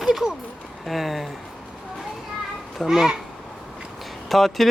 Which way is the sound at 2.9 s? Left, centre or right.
Centre.